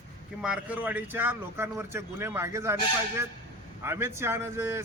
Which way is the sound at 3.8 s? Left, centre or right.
Centre.